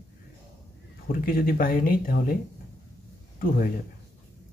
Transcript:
ফোরকে যদি বাইরে নেই তাহলে টু হয়ে যাবে।